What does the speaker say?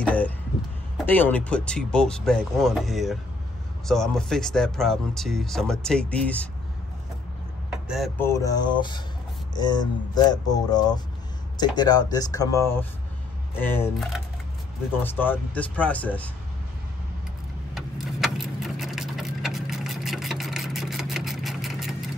That they only put two bolts back on here. So I'm gonna fix that problem too. So I'm gonna take that bolt off and that bolt off. Take that out, this come off, and we're gonna start this process.